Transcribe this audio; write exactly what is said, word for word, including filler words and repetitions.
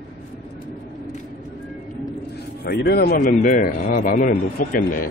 자, 일 회 남았는데, 아, 만 원에 못 뽑겠네.